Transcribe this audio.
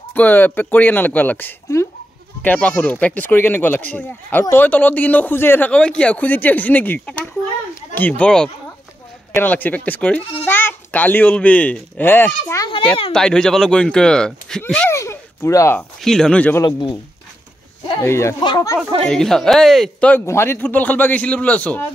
কৰি কেনেকুৱা লাগছে? কেৰপা সৰু প্ৰেক্টিচ কৰি কেনেকুৱা লাগছে? আৰু তই তলত দি কিন্তু খোজে থাক, কি খোজেতিয়া হৈছে নেকি? কি বৰফ কেনে লাগছে প্ৰেক্টিচ কৰি? কালি ওলবি হে, পেট টাইট হৈ যাব লাগিব, এনকে পুৰা শিলহান হৈ যাব লাগব। এইয়া এইগিলা। এই তই গুৱাহাটীত ফুটবল খেলবা গৈছিলি বোলে আছ।